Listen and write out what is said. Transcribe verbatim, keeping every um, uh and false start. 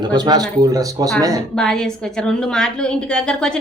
అందుకోసమే school dress కోసమే. బాగా చేసుకొచ్చారు. రెండు మాటలు ఇంటికి దగ్గరకు వచ్చి.